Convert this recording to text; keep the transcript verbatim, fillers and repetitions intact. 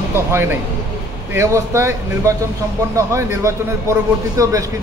হয় নাই। এই অবস্থায় নির্বাচন সম্পন্ন হয়। নির্বাচনের পরবর্তীতেও বেশ কিছু।